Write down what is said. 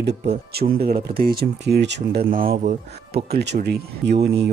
ഇടുപ്പ്, ചുണ്ടുകൾ, പ്രത്യേകിച്ചും കീഴ്ചുണ്ട്, നാവ്, പൊക്കിൾ ചുഴി, യോനി.